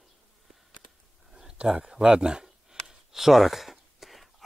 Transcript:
Так, ладно. 40.